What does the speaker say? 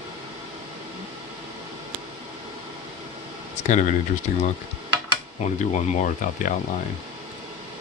It's kind of an interesting look. I want to do one more without the outline.